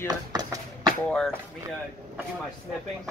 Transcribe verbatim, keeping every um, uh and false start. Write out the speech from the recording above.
Here for me to do my snipping.